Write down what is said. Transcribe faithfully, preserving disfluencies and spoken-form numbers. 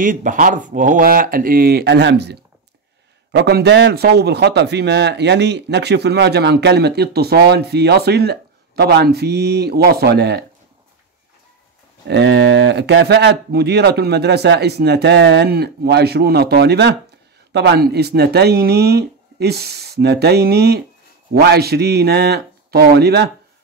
بحرف وهو الايه؟ الهمزة. رقم د، صوب الخطأ فيما يلي. نكشف في المعجم عن كلمة اتصال في يصل، طبعا في وصل. آه كافأت مديرة المدرسة اثنتان وعشرون طالبة، طبعا اثنتين اثنتين وعشرين طالبة.